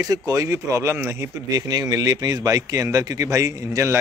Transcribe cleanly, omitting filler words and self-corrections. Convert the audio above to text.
इसे कोई भी प्रॉब्लम नहीं देखने को मिल रही अपनी इस बाइक के अंदर, क्योंकि भाई इंजन।